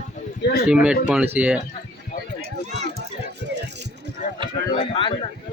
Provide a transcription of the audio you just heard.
Cement પણ છે.